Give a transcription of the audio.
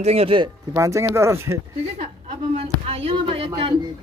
Pancing ya, Dek. Dipancing entuk ora, Dek? Jadi apa man ayam apa ikan?